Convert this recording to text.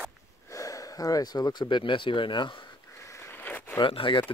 Alright, so it looks a bit messy right now, but I got the